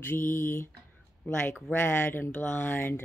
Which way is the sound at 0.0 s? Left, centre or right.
Left.